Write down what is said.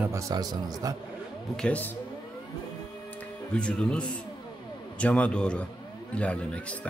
Basarsanız da bu kez vücudunuz cama doğru ilerlemek ister.